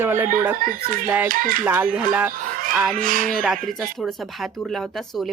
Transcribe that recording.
मला डोळा खूप सुजला आहे, खूप लाल झाला आणि रात्रीचाच थोडासा भात उरला होता, सोले.